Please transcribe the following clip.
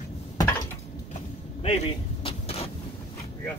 Maybe. We got